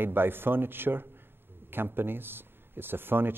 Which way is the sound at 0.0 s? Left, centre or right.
Right.